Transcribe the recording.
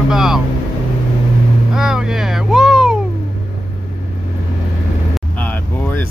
About. Hell yeah, woo! Alright, boys.